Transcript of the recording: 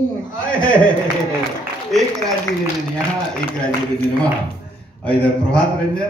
एक राजीव रंजन यहाँ, एक राजीव रंजन वहां, और इधर प्रभात रंजन।